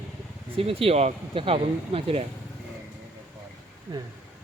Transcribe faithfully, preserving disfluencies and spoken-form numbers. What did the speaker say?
สิบนาทีออกจะเข้าผมมาที่แรก แม่นแต่ก่อน อ่า